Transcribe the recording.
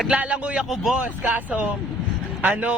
Naglalangoy ako, boss, kaso, ano,